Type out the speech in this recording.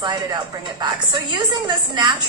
Slide it out, bring it back. So using this natural